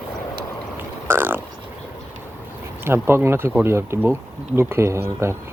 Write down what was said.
આ પગ નથી કોડી શકતી, બહુ દુખે છે કાંઈ.